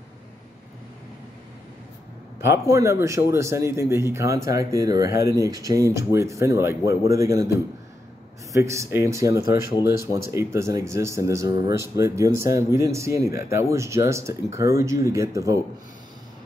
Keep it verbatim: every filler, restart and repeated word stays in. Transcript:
Popcorn never showed us anything that he contacted or had any exchange with FINRA. Like, what, what are they gonna do? Fix A M C on the threshold list once A P E doesn't exist and there's a reverse split? Do you understand? We didn't see any of that. That was just to encourage you to get the vote.